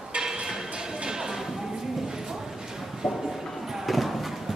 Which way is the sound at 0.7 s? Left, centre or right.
Right.